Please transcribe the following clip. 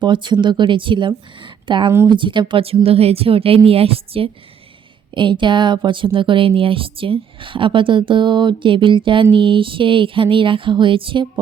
পছন্দ করেছিলাম, তা আম্মু যেটা পছন্দ হয়েছে ওটাই নিয়ে আসছে, এইটা পছন্দ করে নিয়ে আসছে। আপাতত টেবিলটা নিয়ে এসে এখানেই রাখা হয়েছে।